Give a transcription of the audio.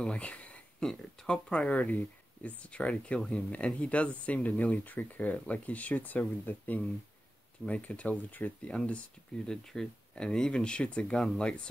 Like, top priority is to try to kill him, and he does seem to nearly trick her. Like, he shoots her with the thing to make her tell the truth, the undisputed truth, and he even shoots a gun. Like,